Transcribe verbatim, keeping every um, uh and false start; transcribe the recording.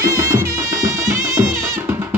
(no speech)